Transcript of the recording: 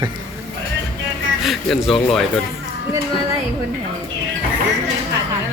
เงิน200ตัวนี้ เงินมาไล่เพิ่นให้